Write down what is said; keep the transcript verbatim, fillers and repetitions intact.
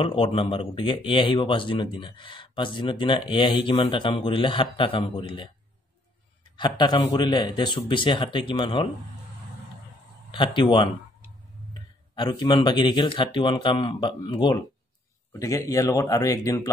হ'ল odd number. গতিকে এ আহিব পাঁচ দিনৰ দিনা। পাঁচ দিনৰ দিনা এ আহি কিমানটা কাম কৰিলে? সাতটা কাম কৰিলে। সাতটা কাম কৰিলে। এতিয়া চৌব্বিছে সাতে কিমান হ'ল? Thirty one. আৰু কিমান বাকী থাকিল? থাৰ্টি ওৱান কাম গ'ল। গতিকে ইয়াৰ লগত আৰু একদিন।